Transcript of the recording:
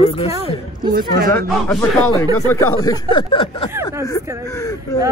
Who's Callie? Who is Callie? That's my colleague. That's my colleague. No, I'm just kidding.